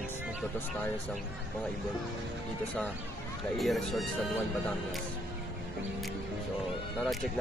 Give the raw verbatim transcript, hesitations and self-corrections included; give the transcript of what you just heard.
Magtotos tayo sa mga ibon dito sa N A I A Resort, San Juan, Batangas. So, tara, check.